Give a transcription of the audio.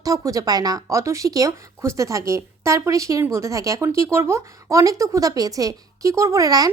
কোথাও খুঁজে পায় না। অতসীকেও খুঁজতে থাকে। তারপরে শিরিন বলতে থাকে, এখন কি করব, অনেক তো ক্ষুধা পেয়েছে, কি করবো রে রায়ান?